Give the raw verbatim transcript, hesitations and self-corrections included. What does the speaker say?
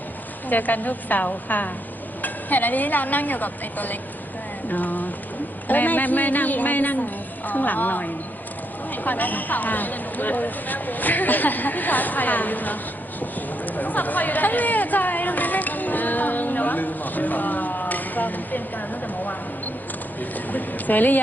เจอกันทุกเสาร์ค่ะ เห็นอันนี้น้ำนั่งอยู่กับไอ้ตัวเล็ก อ๋อแม่แม่แม่นั่งแม่นั่งข้างหลังหน่อย ขอนั่งเสาร์ ค่ะ พี่ฟ้าใครอะลืมนะ ไม่แน่ใจทำไมไม่ เตรียมการตั้งแต่เมื่อวาน สวยหรือยัง